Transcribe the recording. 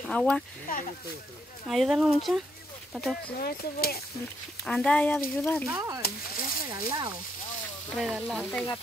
Agua. Ayúdalo mucho. Pato. No, eso voy a... Anda allá a ayudarlo. No, es regalado. Regalado. No tenga.